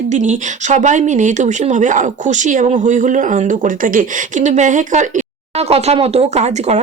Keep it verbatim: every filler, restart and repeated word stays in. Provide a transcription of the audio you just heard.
দিনই সবাই মিলে তো ভীষণভাবে খুশি এবং হই হুল্লোড় আনন্দ করে থাকে, কিন্তু মেহেক আর কথা মতো কাজ করা।